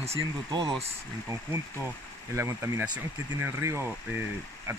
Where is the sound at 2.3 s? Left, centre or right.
Centre.